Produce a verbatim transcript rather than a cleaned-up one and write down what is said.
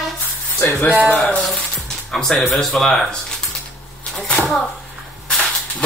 Say the best for last. I'm saying the best for last.